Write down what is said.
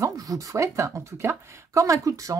Je vous le souhaite en tout cas, comme un coup de chance.